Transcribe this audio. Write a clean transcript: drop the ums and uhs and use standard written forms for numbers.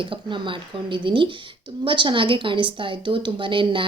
ಮೇಕಪ್ನ ಮಾಡ್ಕೊಂಡಿದ್ದೀನಿ. ತುಂಬ ಚೆನ್ನಾಗಿ ಕಾಣಿಸ್ತಾ ಇತ್ತು, ತುಂಬಾ.